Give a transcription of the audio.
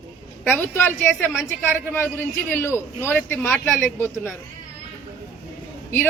ప్రభుత్వాలు చేసే మంచి కార్యక్రమాల గురించి వీళ్ళు నోరెత్తి మాట్లాడలేకపోతున్నారు. ఈ